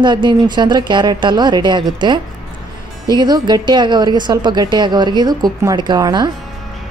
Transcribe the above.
15 ನಿಮಿಷ ಅಂದರೆ carrot halwa ready ಆಗುತ್ತೆ. ಈಗ ಇದು ಗಟ್ಟಿ ಆಗೋವರೆಗೆ, ಸ್ವಲ್ಪ ಗಟ್ಟಿ ಆಗೋವರೆಗೆ ಇದು ಕುಕ್ ಮಾಡ್ಕೊಳ್ಳೋಣ.